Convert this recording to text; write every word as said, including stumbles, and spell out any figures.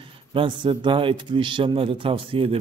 Ben size daha etkili işlemler de tavsiye edebilirim.